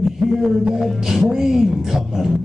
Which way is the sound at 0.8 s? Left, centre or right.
Centre.